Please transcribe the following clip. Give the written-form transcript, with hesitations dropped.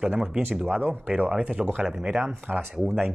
Lo tenemos bien situado, pero a veces lo coge a la primera, a la segunda,